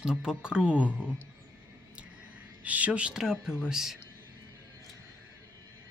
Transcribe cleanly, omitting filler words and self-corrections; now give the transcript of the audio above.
По кругу. Що ж трапилось?